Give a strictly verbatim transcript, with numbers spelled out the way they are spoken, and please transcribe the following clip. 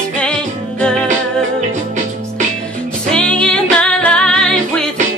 Fingers, singing my life with.